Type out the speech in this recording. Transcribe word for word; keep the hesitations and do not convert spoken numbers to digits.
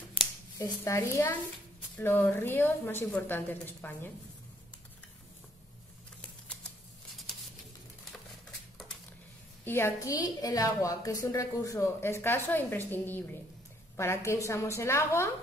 Estarían los ríos más importantes de España. Y aquí el agua, que es un recurso escaso e imprescindible. ¿Para qué usamos el agua?